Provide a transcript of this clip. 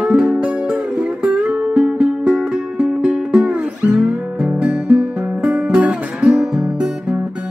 (no speech)